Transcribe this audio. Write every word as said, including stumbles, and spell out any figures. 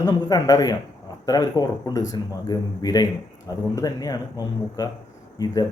നമുക്ക് കണ്ടറിയാം. അത്ര അവർക്ക് ഉറപ്പുണ്ട് സിനിമ ഗംഭീരമായിരുന്നു. അതുകൊണ്ട് തന്നെയാണ് മമ്മൂക്ക ഇത്.